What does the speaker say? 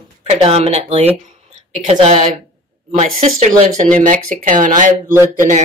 Predominantly, because my sister lives in New Mexico and I've lived in